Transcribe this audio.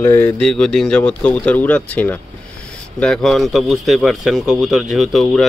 দীর্ঘদিন যাবৎ কবুতর উড়াচ্ছি না। এখন তো বুঝতেই পারছেন কবুতর যেহেতু।